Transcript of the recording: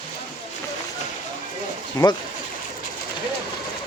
मग.